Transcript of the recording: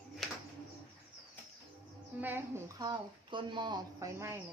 แม่หุงข้าวก้นหม้อไฟไหม้